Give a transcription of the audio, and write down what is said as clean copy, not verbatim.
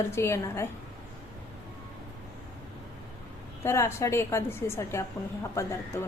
येणार आहे. तर आषाढी एकादशीसाठी आपण हा पदार्थ.